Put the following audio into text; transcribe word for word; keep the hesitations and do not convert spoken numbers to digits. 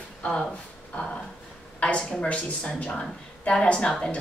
Of uh, Isaac and Mercy's son John. That has not been